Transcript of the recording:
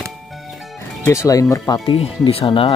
Oke, selain merpati, di sana